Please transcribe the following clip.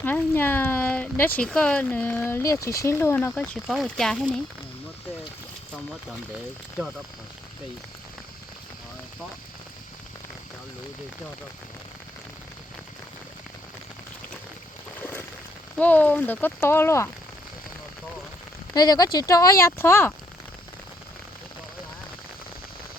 À, nhà đó chỉ có nửa liệt chỉ xí luôn nó có chỉ có một cha hết nè. Mất thế xong mất chọn để cho nó phải cây có cho lúa để cho nó. Vô, được có to luôn. Bây giờ có chỉ cho ở nhà thọ.